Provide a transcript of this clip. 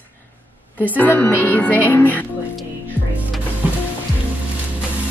This is amazing. Put a tray.